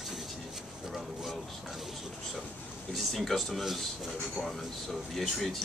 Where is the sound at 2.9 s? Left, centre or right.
Centre.